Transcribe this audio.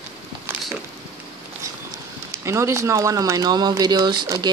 So, I know this is not one of my normal videos. Again.